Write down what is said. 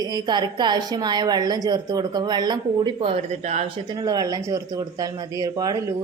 ഈ കറിക്ക് ആവശ്യമായ വെള്ളം ചേർത്ത് കൊടുക്കുക. അപ്പോൾ വെള്ളം കൂടി പോകരുത് കേട്ടോ, ആവശ്യത്തിനുള്ള വെള്ളം ചേർത്ത് കൊടുത്താൽ മതി. ഒരുപാട്.